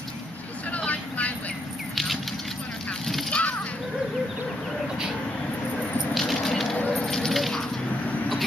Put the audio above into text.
She sort of likes my whip. You know, this sweater happens. Okay.